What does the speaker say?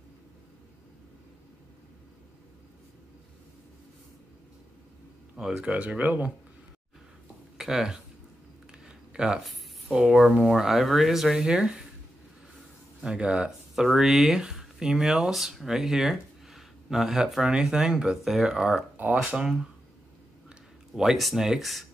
All these guys are available. Okay, got four more ivories right here. I got three females right here. Not het for anything, but they are awesome white snakes.